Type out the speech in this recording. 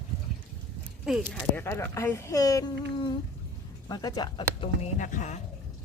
นี่ค่ะเดี๋ยวก็ให้เห็น มันก็จะตรงนี้นะคะ